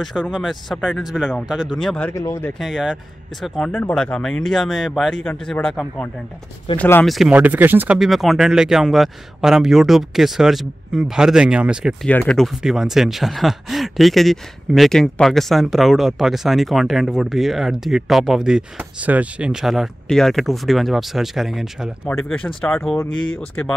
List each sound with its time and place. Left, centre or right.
0.0 s speech: centre
2.6 s speech: centre
22.6 s speech: centre
23.0 s speech: left